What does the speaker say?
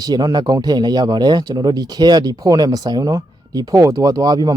ရှိနော်။နတ်ကောင်းထည့်ရင်လည်းရပါတယ်။ကျွန်တော်တို့ဒီခဲကဒီဖော့နဲ့မဆိုင်ဘူးနော်။ဒီဖော့ကိုသွားသွားပြီးမှ။